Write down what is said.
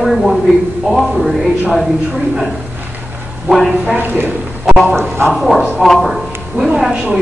Everyone be offered HIV treatment when infected, offered, not forced, offered. We'll actually